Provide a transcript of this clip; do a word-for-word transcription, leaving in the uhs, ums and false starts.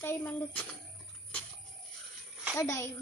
Diamond.